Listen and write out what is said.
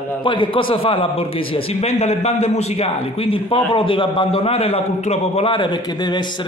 Poi che cosa fa la borghesia? Si inventa le bande musicali, quindi il popolo deve abbandonare la cultura popolare perché deve essere